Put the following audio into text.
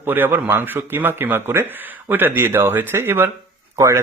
পরে আবার মাংস কিমা কিমা করে ওইটা দিয়ে দেওয়া হয়েছে। এবার কয়লা।